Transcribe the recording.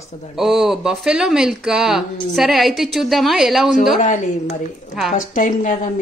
ఓ, buffalo milk. సరే అయితే చూద్దామా ఎలా ఉందో? చూడాలి మరి, ఫస్ట్ టైం కదా.